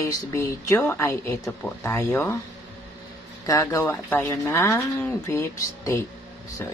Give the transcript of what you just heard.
Today's video ay ito po tayo. Gagawa tayo ng beef steak. So,